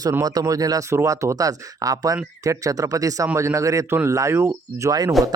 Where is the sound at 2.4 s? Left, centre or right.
Right.